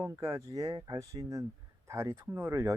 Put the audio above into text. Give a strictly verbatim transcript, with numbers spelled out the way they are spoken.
까지의 갈 수 있는 다리 통로를.